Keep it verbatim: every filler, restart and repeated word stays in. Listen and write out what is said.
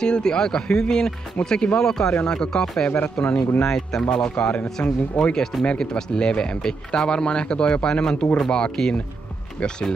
Silti aika hyvin, mutta sekin valokaari on aika kapea verrattuna niin kuin näitten valokaarin, että se on niin kuin oikeasti merkittävästi leveämpi. Tää varmaan ehkä tuo jopa enemmän turvaakin, jos sille.